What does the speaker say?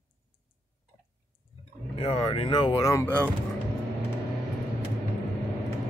You already know what I'm about.